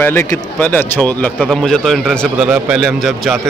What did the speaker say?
पहले अच्छा लगता था मुझे तो एंट्रेंस से पता लगा, पहले हम जब जाते।